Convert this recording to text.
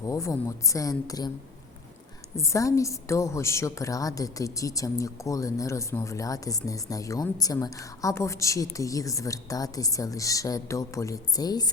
Торговому центрі. Замість того, щоб радити дітям ніколи не розмовляти з незнайомцями або вчити їх звертатися лише до поліцейських,